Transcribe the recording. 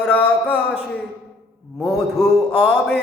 আকাশে মধু।